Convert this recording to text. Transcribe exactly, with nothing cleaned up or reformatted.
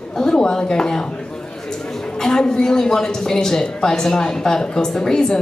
A little while ago now. And I really wanted to finish it by tonight, but of course the reason